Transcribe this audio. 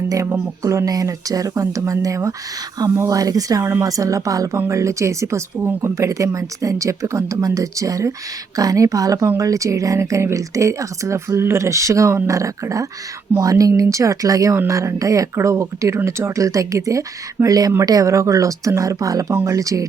ఏమో మొక్కులు ఉన్నాయని వచ్చారు. కొంతమంది ఏమో అమ్మవారికి శ్రావణ మాసంలో పాల పొంగళ్ళు చేసి పసుపు కుంకుమ పెడితే మంచిదని చెప్పి కొంతమంది వచ్చారు. కానీ పాల పొంగళ్ళు చేయడానికని వెళ్తే అసలు ఫుల్ రష్గా ఉన్నారు అక్కడ. మార్నింగ్ నుంచి అట్లాగే ఉన్నారంట. ఎక్కడో ఒకటి రెండు చోట్ల తగ్గితే మళ్ళీ ఎమ్మటే ఎవరో ఒకళ్ళు వస్తున్నారు పాల పొంగళ్ళు చేయడానికి.